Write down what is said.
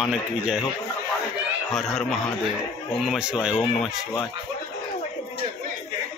की जय हो। हर हर महादेव। ओम नमः शिवाय, ओम नमः शिवाय।